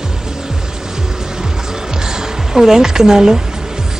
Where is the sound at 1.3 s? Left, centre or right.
Centre.